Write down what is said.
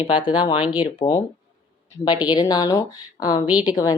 பார்த்து தான் வாங்கியிருப்போம். பட் இருந்தாலும் வீட்டுக்கு வந்து.